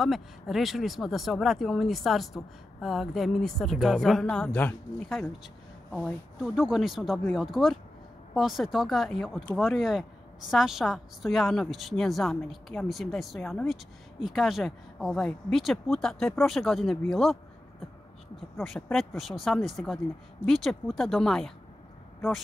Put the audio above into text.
Tome, rešili smo da se obratimo ministarstvu, gde je ministarka Zorana Mihajlović. Tu dugo nismo dobili odgovor. Posle toga je odgovorio je Saša Stojanović, njen zamenik. Ja mislim da je Stojanović, i kaže, biće puta, to je prošle godine bilo, prošle, pretprošle, 18. godine, biće puta do maja. Prošle